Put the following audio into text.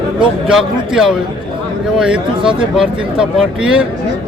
લોક જાગૃતિ આવે એવા હેતુ સાથે ભારતીય જનતા પાર્ટીએ.